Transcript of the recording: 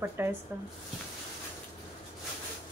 दुपट्टा है इसका।